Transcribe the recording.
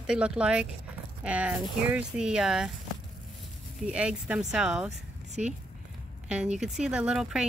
They look like, and here's the eggs themselves. See? And you can see the little praying.